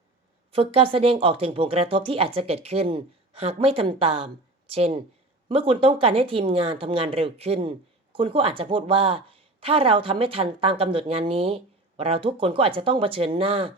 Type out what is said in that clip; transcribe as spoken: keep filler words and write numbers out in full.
ฝึกการแสดงออกถึงผลกระทบที่อาจจะเกิดขึ้น หากไม่ทำตาม เช่น เมื่อคุณต้องการให้ทีมงานทำงานเร็วขึ้น คุณก็อาจจะพูดว่า ถ้าเราทำไม่ทันตามกำหนดงานนี้ เราทุกคนก็อาจจะต้องเผชิญหน้า